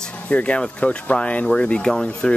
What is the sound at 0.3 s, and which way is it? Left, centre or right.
Speech, centre.